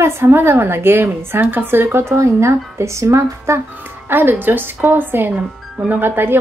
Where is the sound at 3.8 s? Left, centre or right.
Right.